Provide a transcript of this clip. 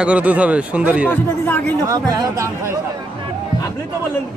করে দুধ হবে সুন্দর ইয়ে। আপনি তো বললেন।